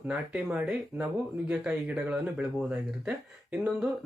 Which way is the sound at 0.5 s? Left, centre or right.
Centre.